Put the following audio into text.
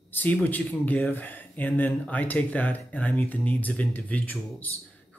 See what you can give, and then I take that and I meet the needs of individuals.